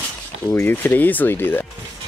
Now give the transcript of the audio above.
Ooh, you could easily do that.